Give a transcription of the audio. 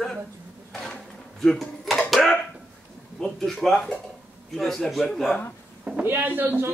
On ne touche pas. Tu laisses la boîte là. Il y a un autre.